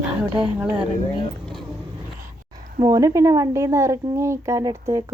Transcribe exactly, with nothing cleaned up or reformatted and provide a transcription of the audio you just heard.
അവിടെ ഞങ്ങൾ ഇറങ്ങി. മോന് പിന്നെ വണ്ടിയിൽ നിന്ന് ഇറങ്ങി ഇക്കാന്റെ അടുത്തേക്ക്.